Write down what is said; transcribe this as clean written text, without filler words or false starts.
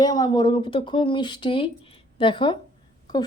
আমার বড় গপু তো খুব মিষ্টি, দেখো খুব।